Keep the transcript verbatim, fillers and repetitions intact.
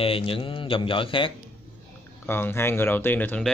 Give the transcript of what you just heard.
Những dòng dõi khác. Còn hai người đầu tiên được Thượng Đế.